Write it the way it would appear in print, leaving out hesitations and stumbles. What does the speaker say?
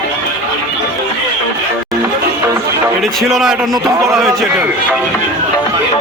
এটি ছিল না, এটা নতুন করা হয়েছে এটা।